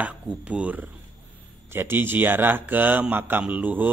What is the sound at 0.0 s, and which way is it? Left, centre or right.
Speech, right.